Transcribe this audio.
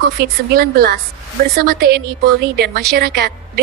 COVID-19, bersama TNI Polri dan masyarakat.